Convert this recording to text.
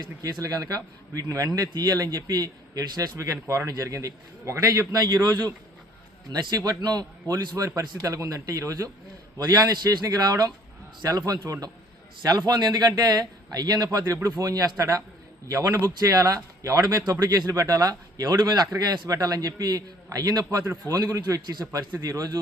కేసులు కనుక వీటిని వెంటనే తీయాలని చెప్పి అడిషనల్ ఎస్పీ గారిని కోరడం జరిగింది. ఒకటే చెప్తున్నా, ఈరోజు నర్సీపట్నం పోలీసు వారి పరిస్థితి ఎలాగుందంటే, ఈరోజు ఉదయాన్నే స్టేషన్కి రావడం, సెల్ ఫోన్ చూడడం. సెల్ ఫోన్ ఎందుకంటే అయ్యన్న పాత్రుడు ఎప్పుడు ఫోన్ చేస్తాడా, ఎవరిని బుక్ చేయాలా, ఎవడి మీద తప్పుడు కేసులు పెట్టాలా, ఎవడి మీద అక్రమ కేసులు పెట్టాలని చెప్పి అయ్యన్న పాత్రుడు ఫోన్ గురించి వెయిట్ చేసే పరిస్థితి ఈరోజు.